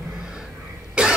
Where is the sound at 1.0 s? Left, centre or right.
Centre.